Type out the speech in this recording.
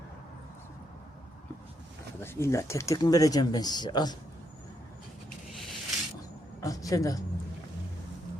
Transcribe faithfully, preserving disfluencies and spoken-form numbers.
Arkadaş illa tek tek mi vereceğim ben size? Al. Al sen de al.